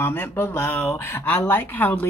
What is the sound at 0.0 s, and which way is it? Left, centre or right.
Speech, left.